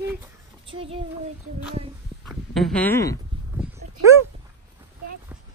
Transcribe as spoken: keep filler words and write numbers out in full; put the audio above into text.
Mm-hmm.